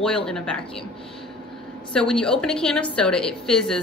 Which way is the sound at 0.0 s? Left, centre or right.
Centre.